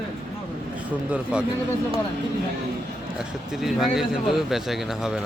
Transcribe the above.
সুন্দর পা কিন্তু। 130 ভাঙে কিন্তু বেচা কিনা হবে না।